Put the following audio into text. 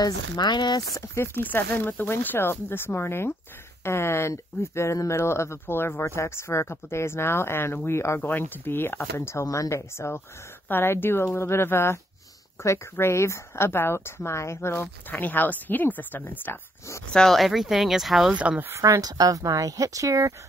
Minus 57 with the wind chill this morning, and we've been in the middle of a polar vortex for a couple days now, and we are going to be up until Monday. So thought I'd do a little bit of a quick rave about my little tiny house heating system and stuff. So everything is housed on the front of my hitch here.